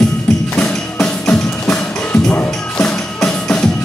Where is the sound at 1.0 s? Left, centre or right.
Left.